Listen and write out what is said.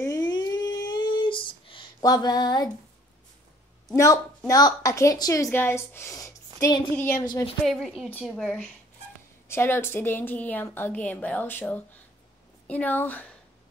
Guava. Nope, I can't choose, guys. DanTDM is my favorite YouTuber. Shout outs to DanTDM again, but also, you know,